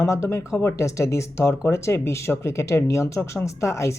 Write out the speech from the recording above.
গণমাধ্যমের খবর, টেস্টে দ্বিস্তর করেছে বিশ্ব ক্রিকেটের নিয়ন্ত্রক সংস্থা।